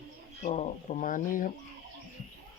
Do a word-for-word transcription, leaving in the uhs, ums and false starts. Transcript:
ก็ประมาณนี้ครับ